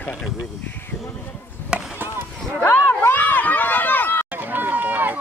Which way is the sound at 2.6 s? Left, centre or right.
Left.